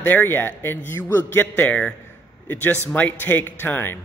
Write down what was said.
There yet, and you will get there. It just might take time.